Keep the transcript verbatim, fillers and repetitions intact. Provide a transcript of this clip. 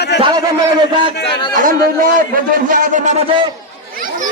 জানাজার নামাজে যাক, আলহামদুলিল্লাহ, বলতে পারছি আমাদের নামাজে।